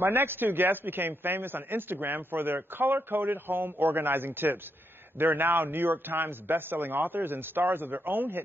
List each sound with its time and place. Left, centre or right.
0.0 s a man's voice: right